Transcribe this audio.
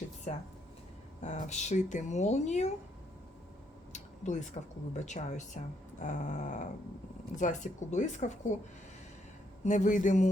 Вшити молнію, блискавку, вибачаюся, застібку блискавку невидиму.